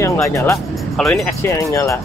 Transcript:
Yang nggak nyala, kalau ini X-nya yang nyala.